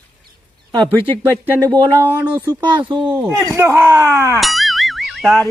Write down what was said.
અભિષેક બચ્ચનને બોલાવવાનો શું પાછો? ડોહા, તારી.